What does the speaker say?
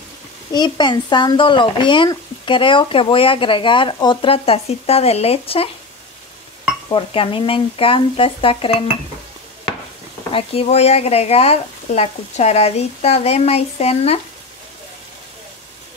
Y pensándolo bien, creo que voy a agregar otra tacita de leche, porque a mí me encanta esta crema. Aquí voy a agregar la cucharadita de maicena.